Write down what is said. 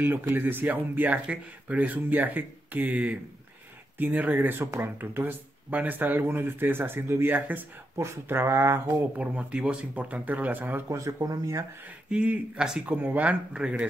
Lo que les decía, un viaje, pero es un viaje que tiene regreso pronto. Entonces van a estar algunos de ustedes haciendo viajes por su trabajo o por motivos importantes relacionados con su economía, y así como van, regresan.